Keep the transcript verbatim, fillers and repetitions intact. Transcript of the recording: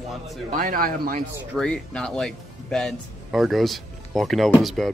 Want to. Mine, I have mine straight, not like bent. All right, guys, walking out with this bad.